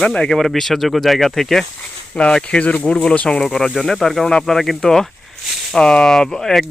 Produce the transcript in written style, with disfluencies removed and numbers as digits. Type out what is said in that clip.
একেবারে বিশ্বাসযোগ্য জায়গা থেকে খেজুর গুড়গুলো সংগ্রহ করার জন্য। তার কারণ আপনারা কিন্তু এক